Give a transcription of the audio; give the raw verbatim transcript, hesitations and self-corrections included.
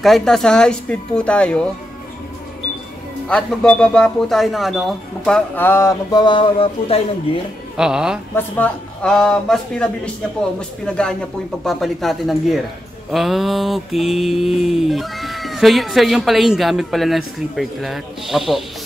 Kahit nasa high speed po tayo, at magbababa po tayo ng ano, magpa, ah, magbababa po tayo ng gear, Oo. mas ma, ah, mas pinabilis niya po, mas pinagaan niya po yung pagpapalit natin ng gear. Okay. So, y- so yung pala yung gamit pala ng slipper clutch. Opo.